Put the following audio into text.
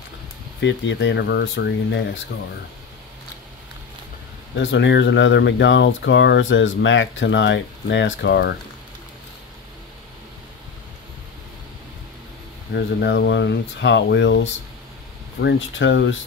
50th anniversary NASCAR. This one here is another McDonald's car. It says Mac Tonight NASCAR. Here's another one. It's Hot Wheels. French Toast.